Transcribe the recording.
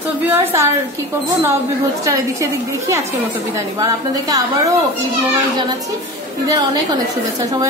তো ভিউয়ার্স, আর কি করবো, নবাবী ভোজটার এদিক সেদিক দেখি আজকের মতো বিদায় নিব। আর আপনাদেরকে আবারও ঈদ মোবারক জানাচ্ছি, ঈদের অনেক অনেক শুভেচ্ছা সবাই।